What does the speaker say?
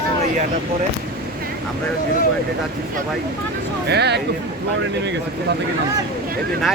ইয়াটা পরে আমরা জিরো পয়েন্টে যাচ্ছি সবাই। হ্যাঁ, একদম ফ্লোরে নেমে গেছে, কোথা থেকে নামছি? হেভি।